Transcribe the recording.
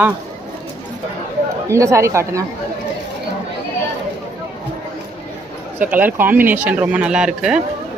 இந்த சாரீ காட்டுங்க. So colour combination ரொம்ப நல்லா இருக்குது.